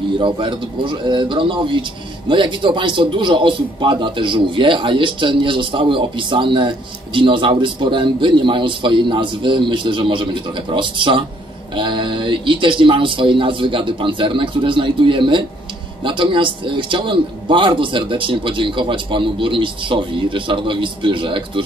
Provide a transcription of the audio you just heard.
I Robert Bronowicz. No jak widzą Państwo, dużo osób pada te żółwie, a jeszcze nie zostały opisane dinozaury z Poręby, nie mają swojej nazwy. Myślę, że może będzie trochę prostsza. I też nie mają swojej nazwy gady pancerne, które znajdujemy. Natomiast chciałem bardzo serdecznie podziękować panu burmistrzowi Ryszardowi Spyrze, który